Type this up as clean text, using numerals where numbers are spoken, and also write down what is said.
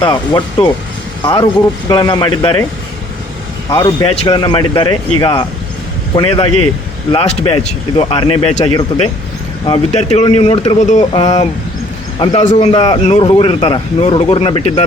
ಒಟ್ಟು ಆರು ಗ್ರೂಪ್ಗಳನ್ನು ಮಾಡಿದ್ದಾರೆ, ಆರು ಬ್ಯಾಚ್ಗಳನ್ನು ಮಾಡಿದ್ದಾರೆ. ಈಗ ಕೊನೆಯದಾಗಿ ಲಾಸ್ಟ್ ಬ್ಯಾಚ್, ಇದು ಆರನೇ ಬ್ಯಾಚ್ ಆಗಿರುತ್ತದೆ. ವಿದ್ಯಾರ್ಥಿಗಳು ನೀವು ನೋಡ್ತಿರ್ಬೋದು, ಅಂದಾಜು ಒಂದು 100 ಹುಡುಗರು ಇರ್ತಾರೆ. 100 ಹುಡುಗರನ್ನ ಬಿಟ್ಟಿದ್ದಾರೆ.